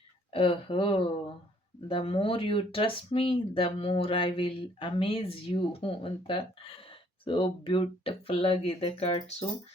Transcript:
ಓಹೋ, "The more you trust me, the more I will amaze you" ಅಂತ. So beautiful ಆಗಿದೆ cards.